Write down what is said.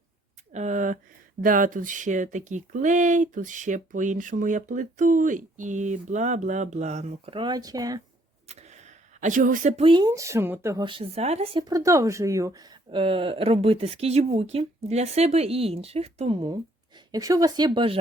Да, тут ще такий клей, тут ще по-іншому я плету і бла-бла-бла. Ну, коротше. А чого все по-іншому? Того що зараз я продовжую робити скетчбуки для себе і інших, тому, якщо у вас є бажання,